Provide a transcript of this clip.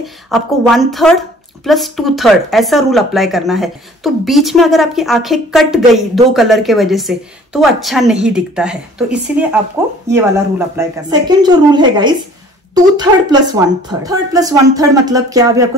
आपको 1/3 प्लस 2/3 ऐसा rule apply करना है। तो बीच में अगर आपकी आंखें कट गई दो कलर के वजह से तो वो अच्छा नहीं दिखता है, तो इसीलिए आपको ये वाला रूल अप्लाई करना है। सेकंड जो रूल है guys, 2/3 plus 1/3, third plus 1/3 मतलब क्या, अभी आपको।